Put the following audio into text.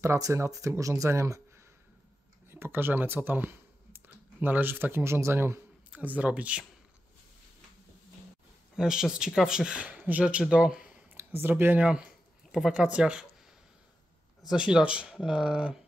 Pracy nad tym urządzeniem i pokażemy, co tam należy w takim urządzeniu zrobić. Jeszcze z ciekawszych rzeczy do zrobienia po wakacjach: zasilacz.